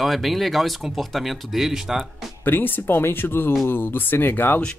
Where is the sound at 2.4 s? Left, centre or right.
Left.